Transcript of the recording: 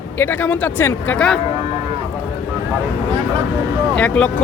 এটা কেমন চাচ্ছেন কাকা? 1 লক্ষ।